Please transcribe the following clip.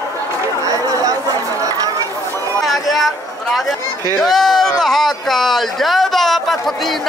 आ गया, फिर जय महाकाल, जय बाबा पशुपति।